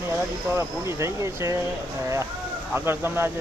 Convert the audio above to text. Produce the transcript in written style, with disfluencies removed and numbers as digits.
હરાજી તો હવે પૂરી થઈ ગઈ છે. આગળ તમે આજે.